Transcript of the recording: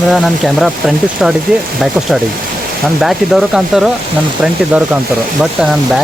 ನನ್ನ camera front start ಐತಿ, back start ಐತಿ. ನನ್ನ ಬ್ಯಾಕ್ ಇದ್ದವರು ಕಾಣ್ತಾರೋ, ನನ್ನ ಫ್ರಂಟ್ ಇದ್ದವರು ಕಾಣ್ತಾರೋ. ಬಟ್ ನನ್ನ ಬ್ಯಾಕ್.